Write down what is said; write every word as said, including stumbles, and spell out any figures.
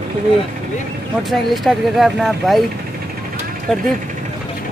तो motorcycle start कर रहा है अपना भाई प्रदीप।